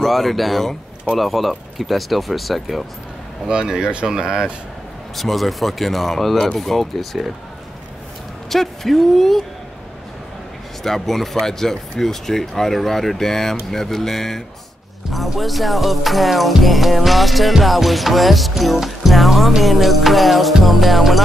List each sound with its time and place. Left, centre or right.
0.0 s music: centre
3.4 s speech: centre
5.1 s music: centre
8.5 s music: centre
10.8 s speech: centre
15.0 s music: centre